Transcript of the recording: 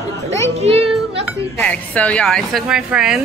Thank you. Merci. Okay, so y'all, I took my friend.